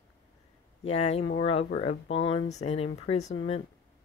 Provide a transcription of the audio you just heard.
Yea, moreover, of bonds and imprisonment.